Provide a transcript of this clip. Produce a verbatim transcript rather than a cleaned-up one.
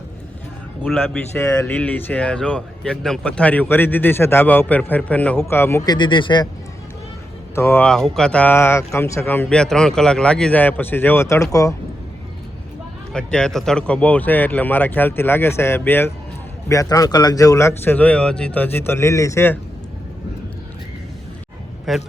ગુલાબી છે, લીલી છે. જો એકદમ પથારીઓ કરી દીધી છે ધાબા ઉપર, ફેર ફેરને હુકા મૂકી દીધી છે. તો આ હુકાતા કમસે કમ બે ત્રણ કલાક લાગી જાય. પછી જેવો તડકો, અત્યારે તો તડકો બહુ છે, એટલે મારા ખ્યાલથી લાગે છે બે બે ત્રણ કલાક જેવું લાગશે. જોઈએ, હજી તો હજી તો લીલી છે. ફેર.